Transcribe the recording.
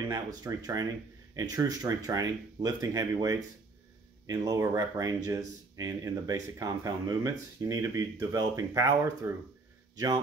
That with strength training and true strength training, lifting heavy weights in lower rep ranges and in the basic compound movements. You need to be developing power through jump.